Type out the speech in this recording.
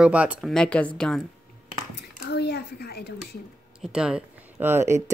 Robot Mecha's gun. Oh yeah, I forgot it don't shoot. It does. It